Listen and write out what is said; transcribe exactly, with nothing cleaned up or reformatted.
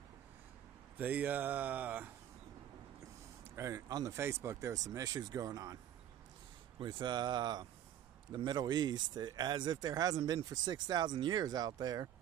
They, uh, on the Facebook, there was some issues going on with, uh, the Middle East, as if there hasn't been for six thousand years out there.